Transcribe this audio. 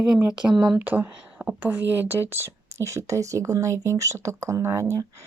Nie wiem, jak ja mam to opowiedzieć, jeśli to jest jego największe dokonanie.